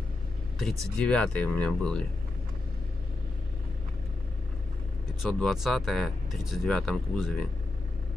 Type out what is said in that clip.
39-е у меня были. 520-я в 39-м кузове.